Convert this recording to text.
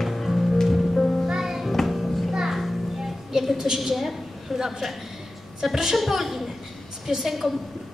Nie wiem, co się dzieje. Dobrze. Zapraszam Paulinę z piosenką.